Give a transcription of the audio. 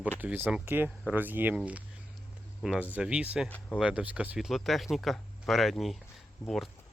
Бортові замки, роз'ємні у нас завіси, ледовська світлотехніка, передній борт.